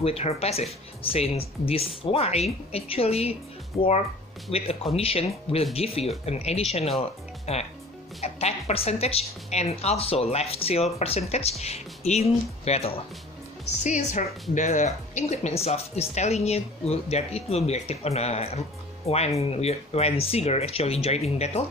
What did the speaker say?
With her passive, since this wine actually work with a condition will give you an additional attack percentage and also lifesteal percentage in battle. Since the equipment itself is telling you that it will be active on a when Sigurd actually joined in battle.